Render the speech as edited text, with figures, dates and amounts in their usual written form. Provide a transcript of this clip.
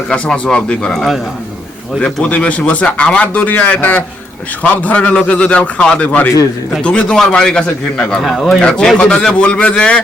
কাছে আমার জবাবদিহি করা লাগবে। যে প্রতিবেশী বলছে আমার দুনিয়া এটা সব ধরনের লোকে যদি আমি খাওয়াতে পারি, তুমি তোমার বাড়ির কাছে ঘৃণা করো। যে কথা যে বলবে যে।